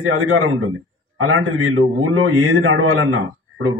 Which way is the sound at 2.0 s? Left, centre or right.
Right.